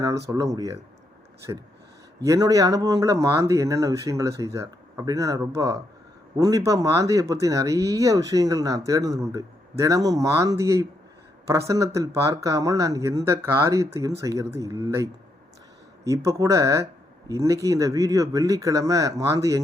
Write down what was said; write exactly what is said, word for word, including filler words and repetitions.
என்னால் சொல்ல முடியாது. சரி, என்னுடைய அனுபவங்களை மாந்தி என்னென்ன விஷயங்களை செய்தார் அப்படின்னு நான் ரொம்ப உன்னிப்பாக மாந்தியை பற்றி நிறைய விஷயங்கள் நான் தேடுனது உண்டு. தினமும் மாந்தியை பிரசன்னத்தில் பார்க்காமல் நான் எந்த காரியத்தையும் செய்கிறது இல்லை. இப்போ கூட இன்றைக்கி இந்த வீடியோ வெள்ளிக்கிழமை மாந்தி.